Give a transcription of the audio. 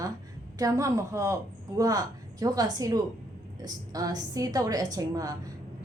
ဒါမှမဟုတ်ကိုကရောဂါရှိလို့ဆေးသောက်တဲ့အချိန်မှာ။